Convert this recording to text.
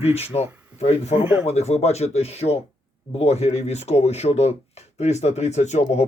Вічно проінформованих. Ви бачите, що блогерів військових щодо 337-го.